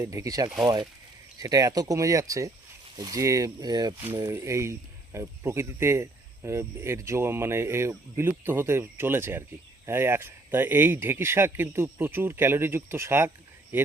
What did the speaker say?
ঢেঁকি শাক হয় সেটা এত কমে যাচ্ছে যে এই প্রকৃতিতে এর মানে বিলুপ্ত হতে চলেছে আর কি। হ্যাঁ, তা এই ঢেঁকি শাক কিন্তু প্রচুর ক্যালোরিযুক্ত শাক। এর।